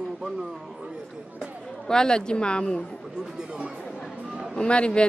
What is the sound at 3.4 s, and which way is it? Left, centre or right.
Speech, right.